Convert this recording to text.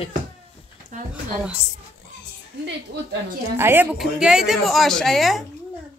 Xolos. Aya, bu kimga edi bu osh, aya?